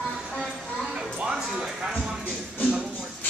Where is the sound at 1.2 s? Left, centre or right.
Centre.